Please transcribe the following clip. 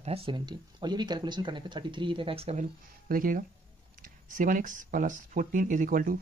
है 70। और ये भी कैलकुलेशन करने पे 33 ही देगा एक्स का वैल्यू। तो देखिएगा 7x plus 14 is equal to।